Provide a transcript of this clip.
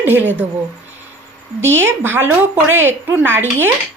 ঢেলে দেবো। দিয়ে ভালো করে একটু নাড়িয়ে।